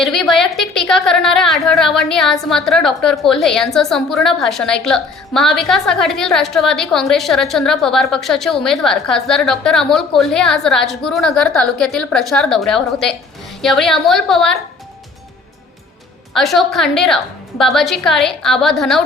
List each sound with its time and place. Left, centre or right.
0.0 s a woman's voice: centre
16.3 s a woman's voice: centre